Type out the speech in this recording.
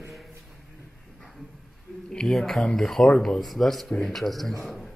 Here come the Horribles. That's pretty interesting.